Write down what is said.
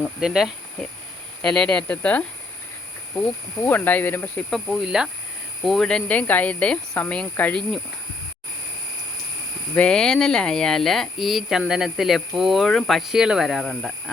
ഇതിന്റെ ഇലയുടെ അറ്റത്ത് പൂവുണ്ടായി വരും. പക്ഷെ ഇപ്പം പൂവില്ല. പൂവിടന്റെയും കായുടെയും സമയം കഴിഞ്ഞു. വേനലായാൽ ഈ ചന്ദനത്തിൽ എപ്പോഴും പക്ഷികൾ വരാറുണ്ട്.